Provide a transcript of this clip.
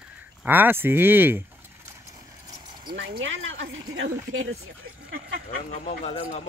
Ah, sí. Mañana vas a tener un tercio.